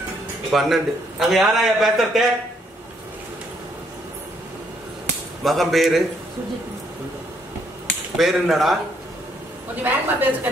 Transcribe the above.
12. அங்க யாராயா பேசுறது? மகன் பேரு? பேரு என்னடா? கொஞ்சம் வேகமா பேசுங்க.